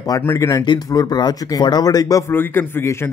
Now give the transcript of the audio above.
Apartment के 19th floor पर आ चुके हैं। फटाफट एक बार फ्लोर की कॉन्फ़िगरेशन।